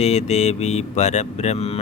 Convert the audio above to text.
ദേവി പരബ്രഹ്മ.